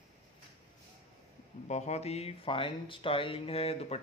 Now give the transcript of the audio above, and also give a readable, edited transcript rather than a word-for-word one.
बहुत ही fine styling है। दुपट्टा।